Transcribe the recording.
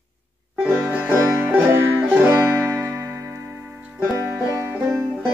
(no speech)